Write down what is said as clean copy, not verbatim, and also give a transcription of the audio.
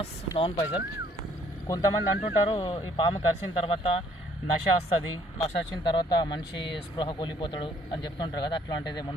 Non poison. కొంతమంది అంటుంటారు ఈ పాము కరిచిన తర్వాత నష వస్తుంది, నష వచ్చిన తర్వాత మనిషి స్పృహ కోల్పోతాడు అని చెప్తుంటారు కదా, అట్లాంటిది.